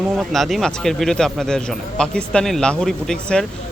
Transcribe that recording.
মোহাম্মদ নাদিম। আজকের ভিডিওতে আপনাদের জন্য পাকিস্তানি লাহোরি বুটিক্সের।